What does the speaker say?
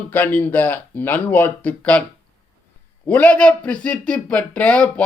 கனிந்த நல்வாழ்த்துக்கள். உலக பிரசித்தி பெற்ற